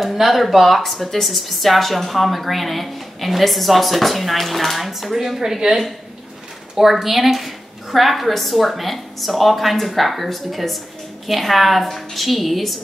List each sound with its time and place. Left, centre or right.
0.0 s a woman's voice: centre
5.4 s a woman's voice: centre
6.8 s a woman's voice: centre